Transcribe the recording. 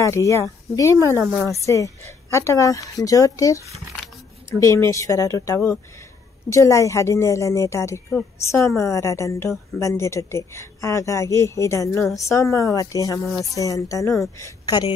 ಬಾರಿಯ ಭೀಮನ ಅಮಾವಾಸ್ಯೆ ಅಥವಾ ಜ್ಯೋತಿರ್ ಭೀಮೇಶ್ವರ ವೃತವು ಜುಲೈ 17ನೇ ತಾರೀಕು ಸೋಮವಾರದಂದು ಬಂದಿರುತ್ತೆ. ಹಾಗಾಗಿ ಇದನ್ನು ಸೋಮಾವತಿ ಅಮಾವಾಸ್ಯೆ ಅಂತಲೂ ಕರೆಯುತ್ತಾರೆ.